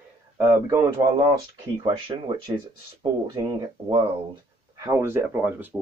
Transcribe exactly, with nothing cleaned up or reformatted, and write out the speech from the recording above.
Uh, we go on to our last key question, which is sporting world. How does it apply to the sporting